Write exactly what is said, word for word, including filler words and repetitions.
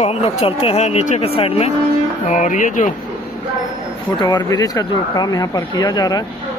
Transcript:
हम लोग चलते हैं नीचे के साइड में और ये जो foot over bridge का जो काम यहाँ पर किया जा रहा है।